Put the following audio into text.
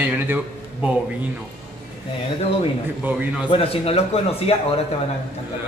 Medallones de bovino. Medallones de bovino. Bovinos. Bueno, si no los conocía, ahora te van a encantar.